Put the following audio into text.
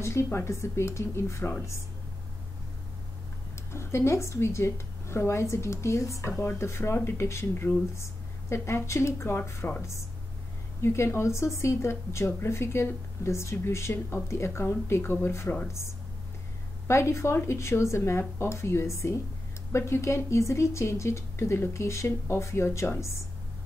Participating in frauds. The next widget provides the details about the fraud detection rules that actually caught frauds. You can also see the geographical distribution of the account takeover frauds. By default, it shows a map of USA, but you can easily change it to the location of your choice.